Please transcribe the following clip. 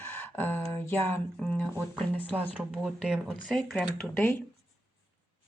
Я от принесла з роботи оцей крем Today.